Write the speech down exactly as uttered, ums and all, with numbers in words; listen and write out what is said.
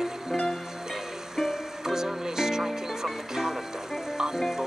Nay, 'twas only striking from the calendar, unborn.